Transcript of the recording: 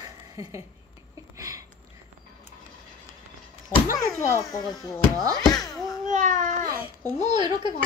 엄마가 좋아, 아빠가 좋아? 뭐야? 엄마가 이렇게.